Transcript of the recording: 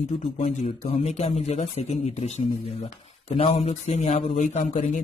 2.0, तो हमें क्या मिल जाएगा, सेकेंड इटरेशन मिल जाएगा। तो नाउ हम लोग सेम यहाँ पर वही काम करेंगे।